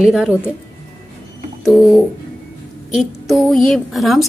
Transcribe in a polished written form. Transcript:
जालीदार होते। तो एक तो ये आराम से।